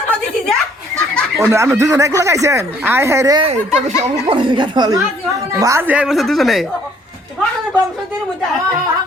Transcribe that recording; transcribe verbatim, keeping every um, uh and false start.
ও না, আপনি দুজন এক লাগাইছেন। আয় হ্যাঁ রে, এটা তো সব পরে কথা বলি। মাঝ আই বসে দুজনে। বংশদের মধ্যে।